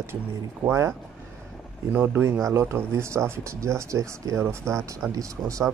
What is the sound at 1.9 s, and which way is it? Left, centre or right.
Speech, right.